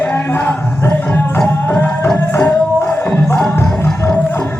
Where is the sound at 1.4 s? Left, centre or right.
Left.